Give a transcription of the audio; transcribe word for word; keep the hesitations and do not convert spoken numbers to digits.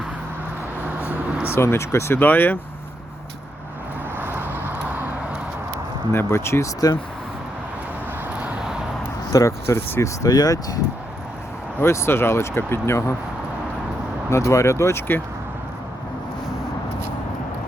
Сонечко сідає. Небо чисте. Тракторці стоять. Ось сажалочка під нього. На два рядочки.